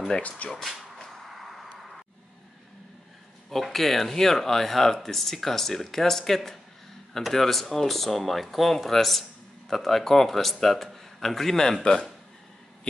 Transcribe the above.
Next job. Okay, and here I have this Sikasil gasket, and there is also my compress that I compress that. And remember,